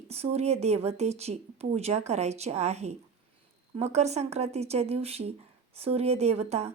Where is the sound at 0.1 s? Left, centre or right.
Right.